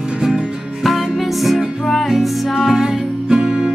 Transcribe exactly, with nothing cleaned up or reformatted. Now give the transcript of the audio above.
I'm Mister Brightside.